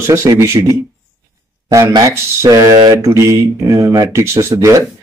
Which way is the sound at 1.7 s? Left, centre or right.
Right.